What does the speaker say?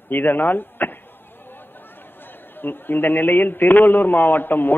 இதனால் இந்த நிலையில் திருவள்ளூர் மாவட்டம்.